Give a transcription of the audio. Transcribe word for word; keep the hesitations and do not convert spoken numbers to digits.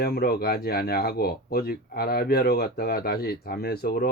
가지 아니하고 오직 아라비아로 갔다가 다시 다메섹으로.